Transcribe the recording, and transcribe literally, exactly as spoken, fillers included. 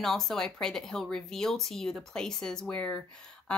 And also I pray that he'll reveal to you the places where